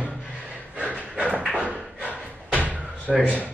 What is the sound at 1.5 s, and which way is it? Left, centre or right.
Door, right.